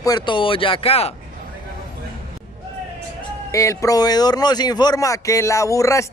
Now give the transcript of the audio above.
Puerto Boyacá. El proveedor nos informa que la burra